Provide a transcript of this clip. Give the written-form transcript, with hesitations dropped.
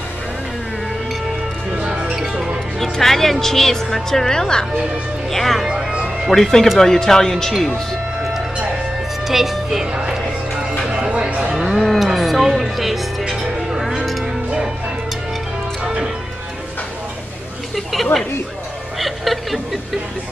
Italian cheese, mozzarella. Yeah. What do you think of the Italian cheese? It's tasty. So tasty. Go ahead, eat.